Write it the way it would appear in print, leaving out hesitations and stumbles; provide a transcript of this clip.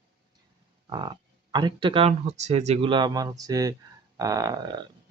আ আরেকটা কারণ হচ্ছে যেগুলো আমার হচ্ছে আ।